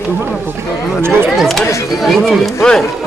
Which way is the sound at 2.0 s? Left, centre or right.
Centre.